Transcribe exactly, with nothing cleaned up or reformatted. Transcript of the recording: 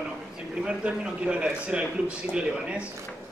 Bueno, en primer término quiero agradecer al Club Sirio Libanés.